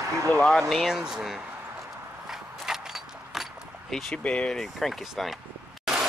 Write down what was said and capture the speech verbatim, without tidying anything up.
A few little odd and ends, and he should be able to crank his thing.